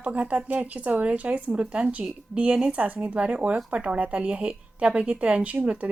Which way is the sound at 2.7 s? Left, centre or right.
Right.